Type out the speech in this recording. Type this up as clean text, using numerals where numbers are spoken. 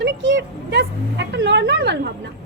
তুমি কি জাস্ট একটা নর্মাল ভাবনা।